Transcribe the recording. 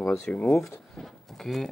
Was removed. Okay.